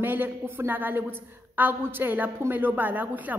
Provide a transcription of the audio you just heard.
Kumele kufunakale ukuthi akutshele, aphumele obala.